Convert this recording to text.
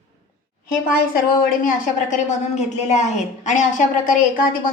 हे पहा, हे सर्व वडे मी अशा प्रकारे बनवून घेतलेले आहेत आणि अशा प्रकारे एका हाती.